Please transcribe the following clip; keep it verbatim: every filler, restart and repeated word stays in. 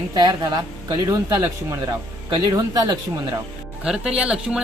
तयार झाला कलेढोणचा लक्ष्मणराव, कलेढोणचा लक्ष्मणराव. खरं तर या लक्ष्मण.